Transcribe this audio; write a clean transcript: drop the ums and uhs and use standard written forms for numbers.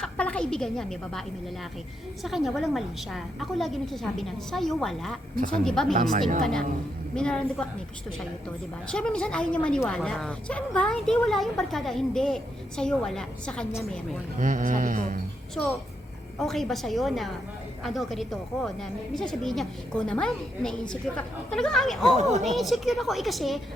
Pala kaibigan niya, may babae, may lalaki. Sa kanya, walang mali siya. Ako lagi nagsasabi na, sa'yo wala. Minsan, di ba, may instinct ka Tama yun. na. May nararamdaman ko, may gusto sa'yo to, di ba? Siyempre, minsan ayaw niya maniwala. So, ano ba? Hindi, wala yung barkada. Hindi. Sa'yo wala. Sa kanya meron. Sabi ko, so, okay ba sa'yo na, ano, ganito ako, na minsan sabihin niya, ikaw naman, na-insecure ka. Talagang, ay, oo, na-insecure ako. Eh kasi,